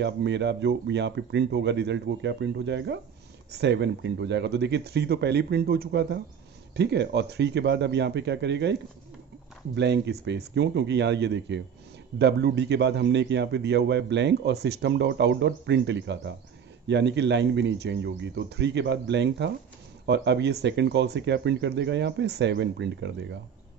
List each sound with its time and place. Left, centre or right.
0.0 s a man's voice: right
9.8 s a man's voice: right